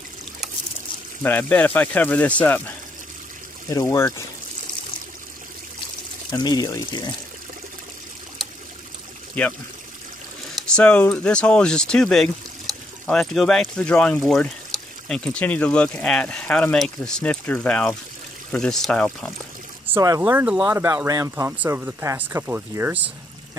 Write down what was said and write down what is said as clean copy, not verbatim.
But I bet if I cover this up, it'll work immediately here. Yep. So this hole is just too big. I'll have to go back to the drawing board and continue to look at how to make the snifter valve for this style pump. So I've learned a lot about ram pumps over the past couple of years.